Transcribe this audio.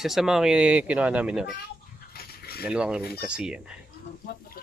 Isa sa mga kinuha namin na dalawang room kasi yan.